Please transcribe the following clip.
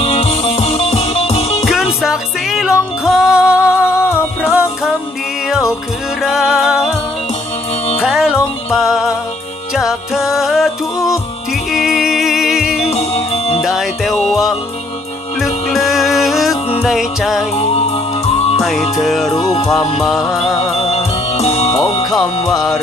คืนศักดิ์ศรีลงคอ เพราะคำเดียวคือรัก แพ้ลมปากจากเธอทุกที ได้แต่หวัง ลึกๆในใจ ให้เธอรู้ความหมาย ของคำว่า